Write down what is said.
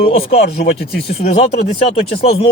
Оскаржувати ці всі суди. Завтра 10 числа знову.